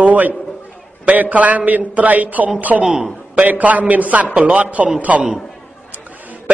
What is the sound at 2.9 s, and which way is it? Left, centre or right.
Speech, centre.